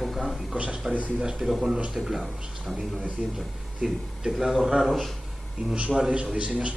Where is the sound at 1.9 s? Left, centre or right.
Centre.